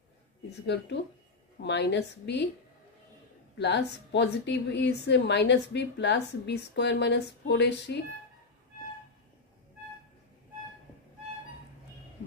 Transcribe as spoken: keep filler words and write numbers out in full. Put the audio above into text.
Is equal to minus b plus positive is minus b plus b square minus four A C.